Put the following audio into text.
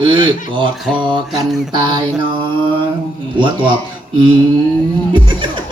กอดคอกันตายเนาะ ผัวตอบ อืม